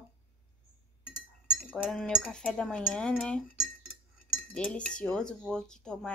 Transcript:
Agora no meu café da manhã, né? Delicioso, vou aqui tomar.